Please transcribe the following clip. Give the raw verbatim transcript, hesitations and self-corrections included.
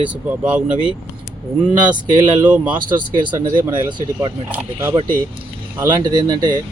బాగున్నవి. ఉన్న స్కేళ్ళల్లో master scales అనేది మన ఎలక్ట్రిసిటీ డిపార్ట్మెంట్ ఉంది. కాబట్టి అలాంటిది ఏంటంటే.